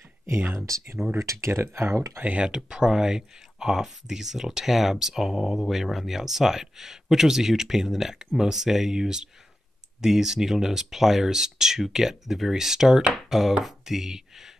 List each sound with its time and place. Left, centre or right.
1.0 s speech: centre
1.5 s speech: right
2.4 s speech: centre